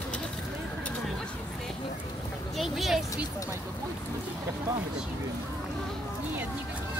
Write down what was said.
Я есть. Каштаны какие? Нет, никаких.